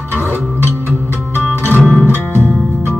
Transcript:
(no speech)